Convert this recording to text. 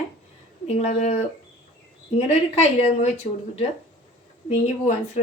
നിങ്ങളത് ഇങ്ങനെ ഒരു കയ്യിലങ്ങ് വെച്ച് കൊടുത്തിട്ട് നീങ്ങി പോകാൻ.